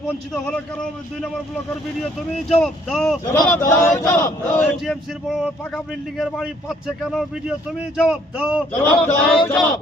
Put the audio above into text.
বঞ্চিত হলো কেন? 2 নম্বর ব্লকের বিডিও, তুমি জবাব দাও। জবাব দাও, জবাব দাও। টিএমসির বড় পাকা বিল্ডিং এর বাড়ি পাচ্ছে কেন? বিডিও, তুমি জবাব দাও। জবাব দাও, জবাব।